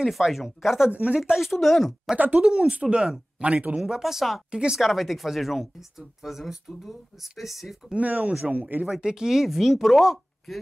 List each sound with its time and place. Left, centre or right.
0.1 s speech: centre
0.9 s speech: right
1.3 s speech: centre
1.6 s speech: centre
2.1 s speech: right
2.4 s speech: centre
3.8 s speech: centre
4.5 s speech: right
4.7 s speech: centre
8.0 s speech: right
8.8 s speech: centre